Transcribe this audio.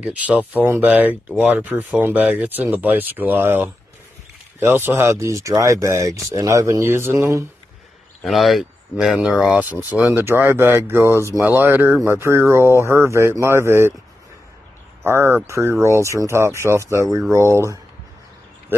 Get yourself a foam bag, waterproof foam bag. It's in the bicycle aisle. They also have these dry bags, and I've been using them, and man, they're awesome. So in the dry bag goes my lighter, my pre-roll, her vape, my vape, our pre-rolls from Topshelf that we rolled.